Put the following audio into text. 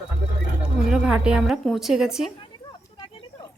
বন্ধুরা, ঘাটে আমরা পৌঁছে গেছি।